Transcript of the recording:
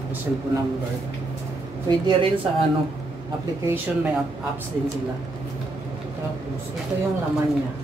Cellphone number. Pwede rin sa ano, application, may apps din sila. Tapos, ito yung laman niya.